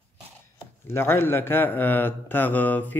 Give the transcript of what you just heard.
Лааллака.